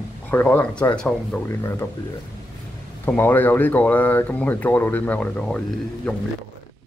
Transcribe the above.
佢可能真係抽唔到啲咩特別嘢。同埋我哋有呢個咧，咁佢 draw 到啲咩，我哋都可以用呢個。